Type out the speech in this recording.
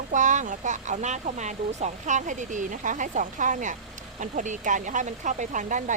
กว้างๆแล้วก็เอาหน้าเข้ามาดูสองข้างให้ดีๆนะคะ ให้สองข้างเนี่ยมันพอดีกันอย่าให้มันเข้าไปทางด้านใด